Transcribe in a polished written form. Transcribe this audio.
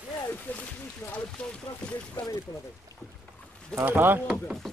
Nie, już się wyszliśmy, ale to są strasznie wielkie kamienie po lewej. Aha.